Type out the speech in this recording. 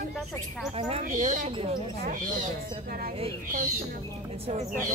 I have the air conditioner set to like 78, and so it went.